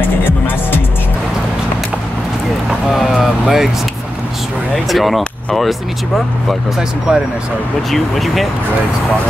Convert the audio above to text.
Legs fucking destroyed. What's going on? How are you? Nice to meet you, bro. Likewise. It's nice and quiet in there. So what'd you hit? Legs, quad.